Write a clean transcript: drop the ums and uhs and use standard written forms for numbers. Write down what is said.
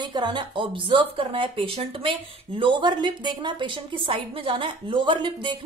कराना है, ऑब्जर्व करना है पेशेंट में, लोअर लिप देखना है, पेशेंट की साइड में जाना है, लोअर लिप देखना।